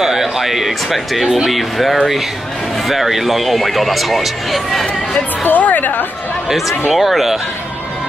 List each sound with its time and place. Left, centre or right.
0.0 s speech: centre
5.4 s a woman's voice: left
6.9 s speech: centre